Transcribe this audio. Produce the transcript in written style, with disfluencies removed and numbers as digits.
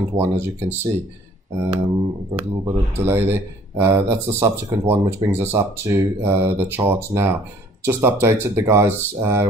One, as you can see. We've got a little bit of delay there. That's the subsequent one, which brings us up to the chart now. Just updated the guys.